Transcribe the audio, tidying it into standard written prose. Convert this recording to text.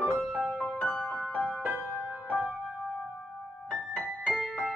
(no speech)